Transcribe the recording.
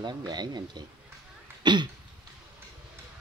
Lớn rễ nha anh chị.